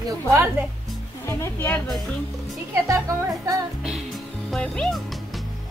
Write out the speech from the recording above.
Guarde. No me pierdo, sí. ¿Y qué tal? ¿Cómo has estado? Pues bien.